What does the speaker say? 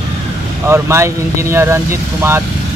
और मैं इंजीनियर रंजीत कुमार।